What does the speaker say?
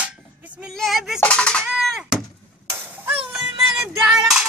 بسم الله بسم الله. أول ما نبدأ على.